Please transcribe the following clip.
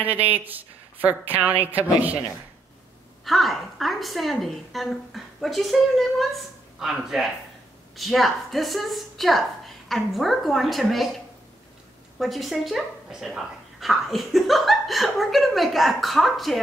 Candidates for County Commissioner. Hi, I'm Sandy, and what'd you say your name was? I'm Jeff. Jeff. This is Jeff, and we're going to make, what'd you say, Jeff? I said hi. Hi. We're going to make a cocktail.